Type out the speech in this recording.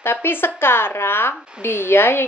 Tapi sekarang dia yang